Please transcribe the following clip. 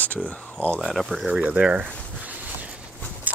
To all that upper area there.